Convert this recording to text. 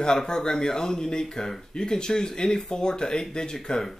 How to program your own unique code. You can choose any 4 to 8 digit code.